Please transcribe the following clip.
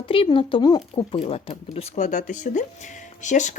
Потрібно, тому купила. Так, буду складати сюди. Ще.